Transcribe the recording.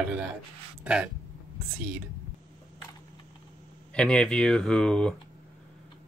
Out of that seed. Any of you who